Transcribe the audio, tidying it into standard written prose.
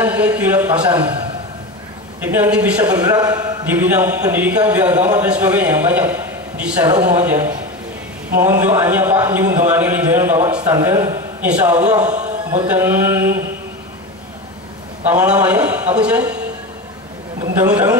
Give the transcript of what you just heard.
Ke Kasan. Jadi nanti bisa bergerak di bidang pendidikan, di agama dan sebagainya, banyak di secara umum aja. Mohon doanya Pak, nyuwun doanya jenengan Bapak sedanten, insya Allah mboten lama-lama ya, apa sih? Dangu-dangu.